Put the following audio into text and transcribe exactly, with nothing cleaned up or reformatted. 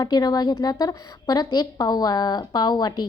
वाटी रवा घेतला तर परत एक पाव वा पाव वाटी.